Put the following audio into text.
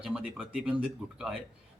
त्याच्यामध्ये प्रतिबंधित गुटखा आहे.